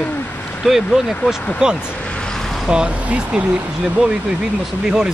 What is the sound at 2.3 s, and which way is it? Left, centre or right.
Vehicle, centre.